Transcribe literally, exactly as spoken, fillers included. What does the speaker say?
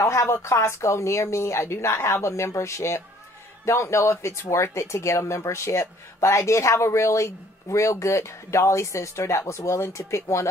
Don't have a Costco near me. I do not have a membership. Don't know if it's worth it to get a membership, but I did have a really, real good dolly sister that was willing to pick one up.